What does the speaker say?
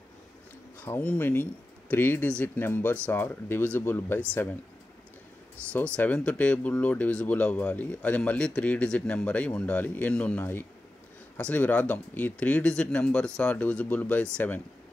How many 3 digit numbers are divisible by 7? So seventh టేబుల్లో divisible అవ్వాలి, అది మళ్ళీ 3 డిజిట్ నెంబర్ అయి ఉండాలి. ఎన్ని ఉన్నాయి అసలు ఇవి రాద్దాం. ఈ 3 digit numbers are divisible by 7.